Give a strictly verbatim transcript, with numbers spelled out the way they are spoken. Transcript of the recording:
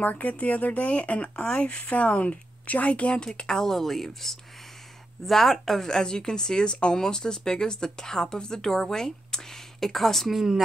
Market the other day and I found gigantic aloe leaves. That, as you can see, is almost as big as the top of the doorway. It cost me